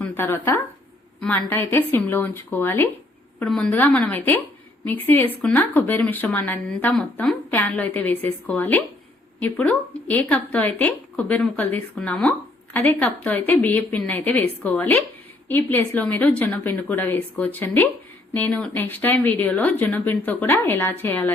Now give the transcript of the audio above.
తర్వాత మంట అయితే సిమ్లో ఉంచుకోవాలి. ఇప్పుడు ముందుగా మనమైతే మిక్సీ వేసుకున్న కొబ్బరి మిశ్రమాన్ని అంతా మొత్తం ప్యాన్లో అయితే వేసేసుకోవాలి. ఇప్పుడు ఏ కప్తో అయితే కొబ్బరి ముక్కలు తీసుకున్నామో అదే కప్తో అయితే బియ్య పిండి అయితే వేసుకోవాలి. ఈ ప్లేస్లో మీరు జొన్న పిండి కూడా వేసుకోవచ్చండి. నేను నెక్స్ట్ టైం వీడియోలో జొన్న పిండితో కూడా ఎలా చేయాలో.